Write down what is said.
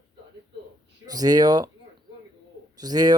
주세요. 주세요.